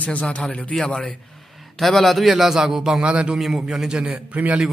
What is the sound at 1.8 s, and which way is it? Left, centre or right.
A man's voice, centre.